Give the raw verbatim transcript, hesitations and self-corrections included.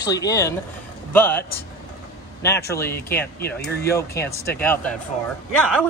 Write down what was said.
In, but naturally you can't, you know, your yoke can't stick out that far. Yeah, I was.